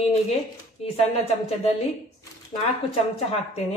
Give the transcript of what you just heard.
ಮೀನಿಗೆ ಈ ಸಣ್ಣ ಚಮಚದಲ್ಲಿ 4 ಚಮಚ ಹಾಕ್ತೇನೆ.